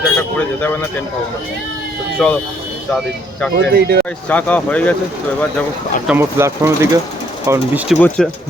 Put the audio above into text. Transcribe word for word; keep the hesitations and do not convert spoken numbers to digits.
একটা করে যেতে হবে না, ট্রেন পাবো না। তো চলো চা দিন, চা খেয়ে নিই। চা খাওয়া হয়ে গেছে, তো এবার যাবো আট নম্বর প্ল্যাটফর্মের দিকে, কারণ বৃষ্টি পড়ছে।